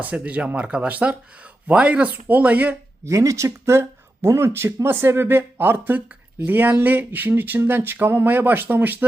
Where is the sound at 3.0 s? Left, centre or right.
Right.